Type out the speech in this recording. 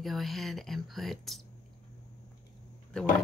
Go ahead and put the word.